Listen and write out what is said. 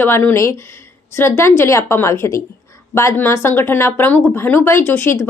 જવાનોને શ્રદ્ધાંજલિ આપવામાં આવી હતી. બાદમાં સંગઠનના પ્રમુખ ભાનુભાઈ જોશી.